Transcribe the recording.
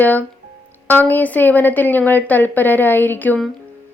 അങ്ങേ സേവനത്തിൽ ഞങ്ങൾ തൽപരരായിരിക്കും.